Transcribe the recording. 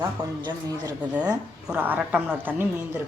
கொஞ்சம் மீதி இருக்குது. ஒரு அரை டம்ளர் தண்ணி மீந்திருக்கு.